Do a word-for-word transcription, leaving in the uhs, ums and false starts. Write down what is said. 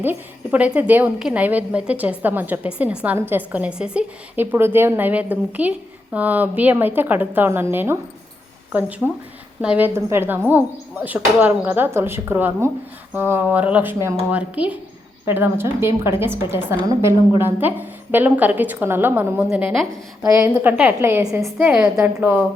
ఇప్పుడైతే దేవునికి నైవేద్యం అయితే చేస్తామని చెప్పేసి నేను స్నానం చేసుకొనేసేసి ఇప్పుడు దేవుని నైవేద్యంకి బియ్యం అయితే కడుగుతా ఉన్నాను నేను. కొంచెము నైవేద్యం పెడదాము, శుక్రవారం కదా, తొలి శుక్రవారము, వరలక్ష్మి అమ్మవారికి పెడదామని చెప్పి బియ్యం కడిగేసి పెట్టేస్తాను. బెల్లం కూడా అంతే, బెల్లం కరిగించుకున్నలో మనం ముందు నేనే, ఎందుకంటే అట్లా వేసేస్తే దాంట్లో.